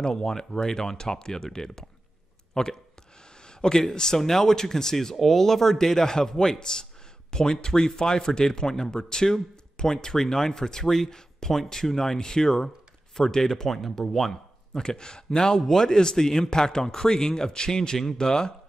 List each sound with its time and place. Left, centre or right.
0.1 s speech: centre
14.1 s speech: left